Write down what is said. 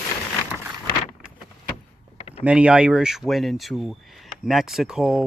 Many Irish went into Mexico.